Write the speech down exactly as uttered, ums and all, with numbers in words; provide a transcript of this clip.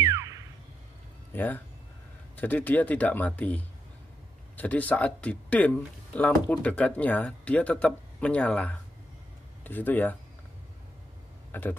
Ya. Jadi dia tidak mati. Jadi saat di dim lampu dekatnya dia tetap menyala. Di situ ya. Ada.